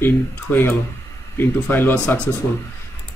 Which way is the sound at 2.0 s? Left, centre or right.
Centre.